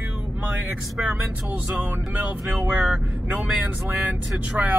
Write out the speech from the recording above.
My experimental zone, in the middle of nowhere, no man's land, to try out.